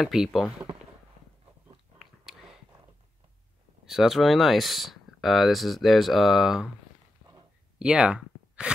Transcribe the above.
People. So that's really nice. Yeah.